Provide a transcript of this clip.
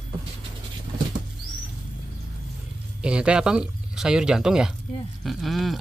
Ini teh apa, Mi? Sayur jantung ya? Iya.